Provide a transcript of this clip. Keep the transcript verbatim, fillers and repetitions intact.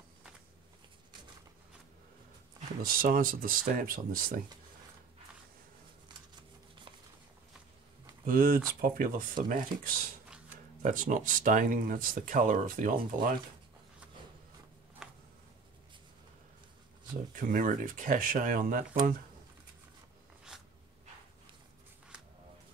Look at the size of the stamps on this thing. Birds, popular thematics. That's not staining, that's the colour of the envelope. There's a commemorative cachet on that one.